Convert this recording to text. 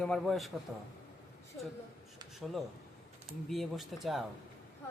তোমার বয়স কত? 16। 16। তুমি বিয়ে বসতে চাও?